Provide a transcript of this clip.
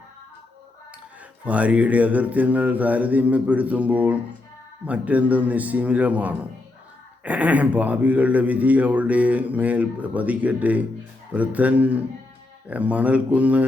ഭാര്യയുടെ അകൃത്യങ്ങൾ താരതമ്യപ്പെടുത്തുമ്പോൾ മറ്റെന്തും നിസ്സീമമാണ്. പാപികളുടെ വിധി അവളുടെ മേൽ പതിക്കട്ടെ. വൃദ്ധൻ മണൽക്കുന്ന്.